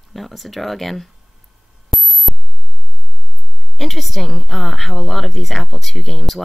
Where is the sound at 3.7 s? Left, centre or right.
Centre.